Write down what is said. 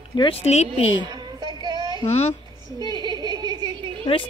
You're sleepy. Is that good? Hmm? You're